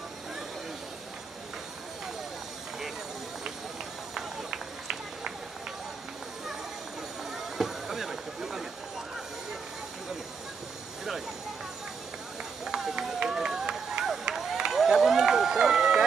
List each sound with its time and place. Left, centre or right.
4.1 s run: centre
7.3 s vehicle: centre
12.6 s run: centre
12.9 s run: centre
13.4 s crowd: centre